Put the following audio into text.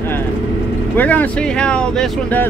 We're going to see how this one does.